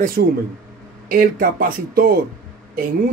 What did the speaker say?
Resumen, el capacitor en